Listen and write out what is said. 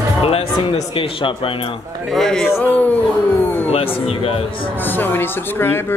Blessing the skate shop right now. Hey, oh. Blessing you guys. So many subscribers.